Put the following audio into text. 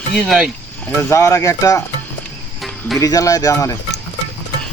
কি যাই। আচ্ছা, যাওয়ার আগে একটা বিড়ি জ্বালায় দে আমারে।